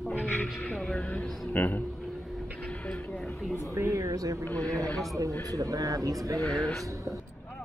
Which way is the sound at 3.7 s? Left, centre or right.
Right.